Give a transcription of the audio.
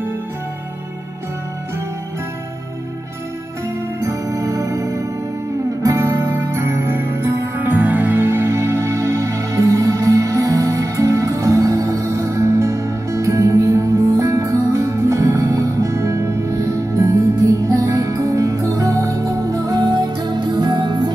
Ừ thì ai cũng có kỷ niệm buồn khó quên, ừ thì ai cũng có những nỗi thao thức.